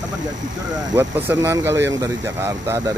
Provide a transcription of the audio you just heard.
Buat pesanan kalau yang dari Jakarta, dari